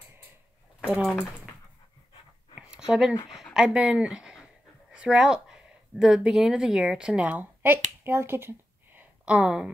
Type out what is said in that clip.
But so I've been throughout the beginning of the year to now. Hey, get out of the kitchen.